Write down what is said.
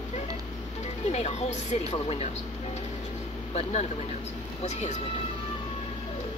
He made a whole city full of windows. But none of the windows was his window.